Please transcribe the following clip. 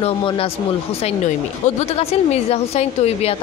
ন.ম. নাজমুল হুসাইন নঈমী। উদ্বোধক আছিল মির্জা হুসাইন তৈয়বিয়া।